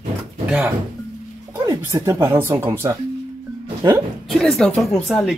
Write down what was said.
Gars, pourquoi certains parents sont comme ça? Hein? Tu laisses l'enfant comme ça à l'école.